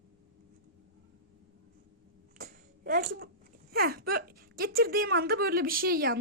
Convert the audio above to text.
Belki getirdiğim anda böyle bir şey yandı.